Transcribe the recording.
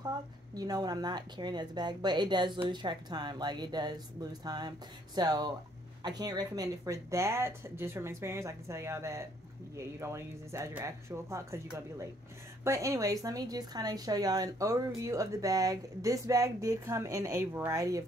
Clock, you know, when I'm not carrying it as a bag, but it does lose track of time. Like, it does lose time. So I can't recommend it for that. Just from experience, I can tell y'all that, yeah, you don't want to use this as your actual clock because you're going to be late. But anyways, let me just kind of show y'all an overview of the bag. This bag did come in a variety of